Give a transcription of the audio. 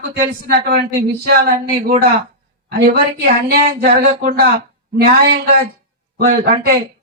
తెలిసినటువంటి విషయాలన్నీ కూడా ఎవరికి అన్యాయం జరగకుండా న్యాయంగా అంటే.